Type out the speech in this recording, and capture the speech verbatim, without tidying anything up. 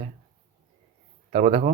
তারপর দেখো।